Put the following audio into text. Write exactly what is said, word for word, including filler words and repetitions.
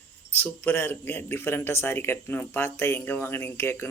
சூப்பராக இருக்குங்க. டிஃப்ரெண்ட்டாக சாரி கட்டணும், பார்த்தா எங்கே வாங்கினீங்க கேட்கணும்.